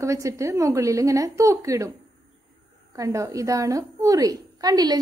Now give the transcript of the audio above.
വെച്ചിട്ട് മുകളിൽ ഇങ്ങനെ തൂക്കിയിടും. കണ്ടോ, ഇതാണ് ഉറി. കണ്ടില്ലേ?